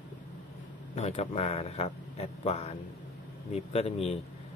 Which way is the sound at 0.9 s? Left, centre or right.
Left.